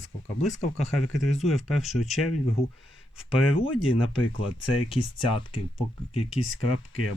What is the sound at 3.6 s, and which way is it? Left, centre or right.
Speech, centre.